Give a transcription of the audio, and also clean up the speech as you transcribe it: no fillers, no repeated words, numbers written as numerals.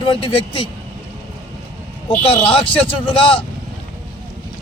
వ్యక్తి ఒక రాక్షసుడుగా.